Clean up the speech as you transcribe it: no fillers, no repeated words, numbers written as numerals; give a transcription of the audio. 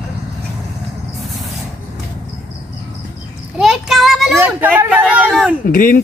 Red colour balloon. Red colour balloon. Green.